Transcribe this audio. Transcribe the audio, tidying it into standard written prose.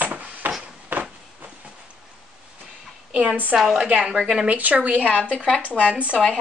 And so again, we're going to make sure we have the correct lens. So I